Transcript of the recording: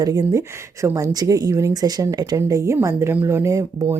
జరిగింది. సో మంచిగా evening session attend అయ్యి మందిరంలోనే.